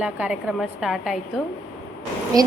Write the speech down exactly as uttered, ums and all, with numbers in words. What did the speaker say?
ಕಾರ್ಯಕ್ರಮ ಸ್ಟಾರ್ಟ್ ಆಯಿತು.